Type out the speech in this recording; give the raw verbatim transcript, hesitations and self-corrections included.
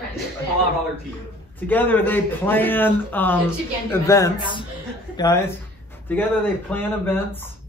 Pull out all their teeth. Together they plan um, She can't do events, guys. Together they plan events.